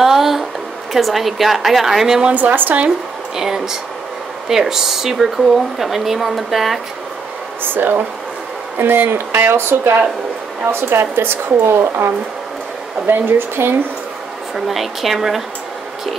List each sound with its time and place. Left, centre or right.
0.0 s a sound: centre
0.9 s speech: centre
2.2 s speech: right
3.3 s speech: centre
7.6 s a woman's voice: right
14.5 s speech: centre